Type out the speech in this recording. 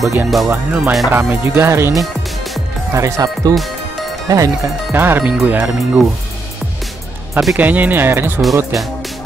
Bagian bawah ini lumayan ramai juga hari ini, hari Sabtu. Ini kan sekarang hari Minggu ya, hari Minggu. Tapi kayaknya ini airnya surut ya.